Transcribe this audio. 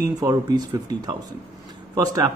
For rupees 50,000. First app.